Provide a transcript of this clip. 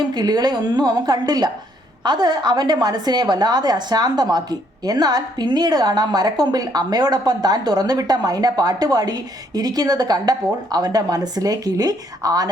കിളികളെ ഒന്നും അവൻ കണ്ടില്ല. അത് അവന്റെ മനസ്സിനെ വല്ലാതെ അശാന്തമാക്കി. എന്നാൽ പിന്നീട് കാണാം, മരക്കൊമ്പിൽ അമ്മയോടൊപ്പം താൻ തുറന്നുവിട്ട മൈന പാട്ടുപാടി ഇരിക്കുന്നത് കണ്ടപ്പോൾ അവന്റെ മനസ്സിലെ കിളി.